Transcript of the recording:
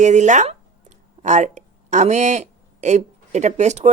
দিয়ে দিলাম। আর আমি এটা পেস্ট করে।